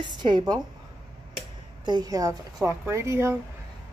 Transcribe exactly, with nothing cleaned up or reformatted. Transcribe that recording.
This table, they have a clock radio.